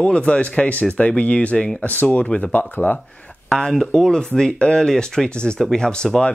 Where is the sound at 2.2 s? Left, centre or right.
Centre.